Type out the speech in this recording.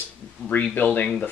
Rebuilding the